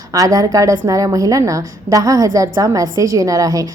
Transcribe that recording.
आधार card असणाऱ्या महिलांना 10,000चा message येणार आहे.